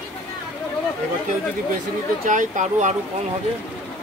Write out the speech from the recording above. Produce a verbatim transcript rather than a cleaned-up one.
এবার কেউ যদি বেশি নিতে চায় তারও আরও কম হবে।